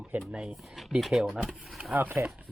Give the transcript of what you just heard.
เห็นใน detail นะโอเค